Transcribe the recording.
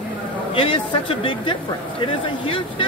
It is such a big difference. It is a huge difference.